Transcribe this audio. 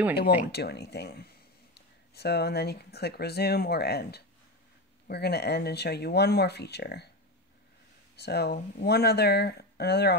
It won't do anything. So, and then you can click resume or end. We're going to end and show you one more feature. So another